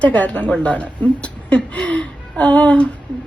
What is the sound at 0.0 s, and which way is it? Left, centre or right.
A woman's voice, left.